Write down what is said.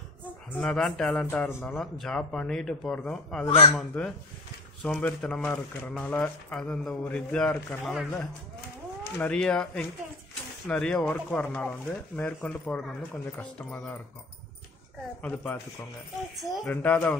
என்ன தான் டேலண்ட்டாக இருந்தாலும் ஜாப் பண்ணிட்டு போகிறதும், அது இல்லாமல் வந்து சோம்பேறித்தனமாக இருக்கிறனால, அது அந்த ஒரு இதாக இருக்கிறனால வந்து நிறையா நிறைய ஒர்க் வரனால வந்து மேற்கொண்டு போகிறது வந்து கொஞ்சம் கஷ்டமாக தான் இருக்கும். அது பார்த்துக்கோங்க. ரெண்டாவதாக.